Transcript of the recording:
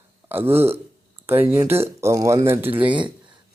അത് കഴിഞ്ഞിട്ട് വന്നിട്ടില്ലെങ്കിൽ.